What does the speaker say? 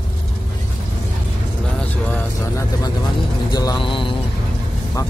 Nah, suasana teman-teman menjelang.